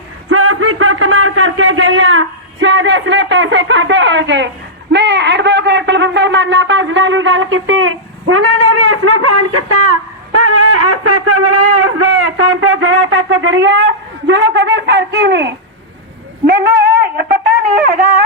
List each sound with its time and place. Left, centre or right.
0.3 s a man's voice: right
4.9 s shofar: right
16.5 s a sound: right